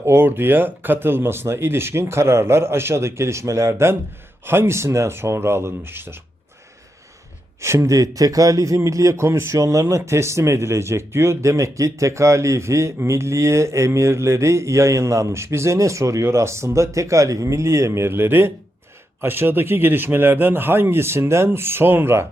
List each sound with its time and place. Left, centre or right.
0.0 s speech: right
7.6 s speech: right